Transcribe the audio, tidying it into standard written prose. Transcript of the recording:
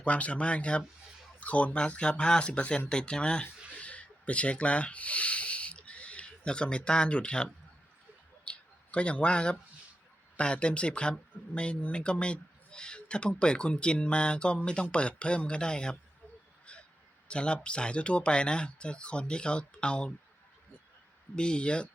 ความสามารถครับ โคนบัสครับ50%ติดใช่ไหม ไปเช็คแล้ว แล้วก็เมต้านหยุดครับ ก็อย่างว่าครับ8เต็ม10ครับ ไม่นั่นก็ไม่ ถ้าเพิ่งเปิดคุณกินมาก็ไม่ต้องเปิดเพิ่มก็ได้ครับ สำหรับสายทั่วๆไปนะถ้าคนที่เขาเอา บี้เยอะ